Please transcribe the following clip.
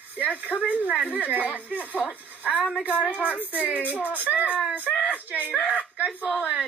Yeah, come in then, James. Oh my god, I can't see. Yes, James, go forward.